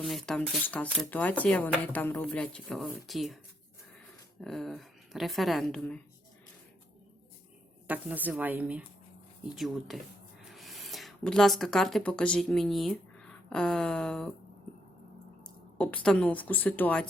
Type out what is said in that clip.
У них там тяжка ситуація, вони там роблять ті референдуми, так називаємо ідіоти. Будь ласка, карти, покажіть мені обстановку, ситуацію.